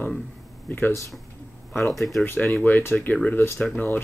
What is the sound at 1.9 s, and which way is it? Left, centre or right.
Speech, centre.